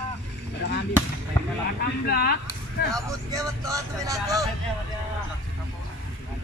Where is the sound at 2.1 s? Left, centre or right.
Left.